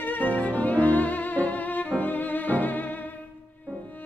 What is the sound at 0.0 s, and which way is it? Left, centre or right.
Music, left.